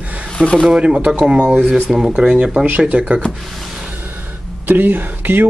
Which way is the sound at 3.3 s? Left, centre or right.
Centre.